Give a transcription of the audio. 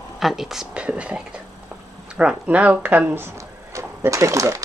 And it's perfect. Right, now comes the tricky bit.